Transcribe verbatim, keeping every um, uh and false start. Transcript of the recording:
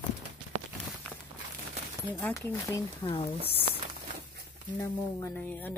Yung aking greenhouse, namunga na yun.